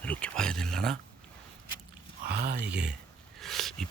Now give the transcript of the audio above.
이렇게 봐야 될라나? 아, 이게.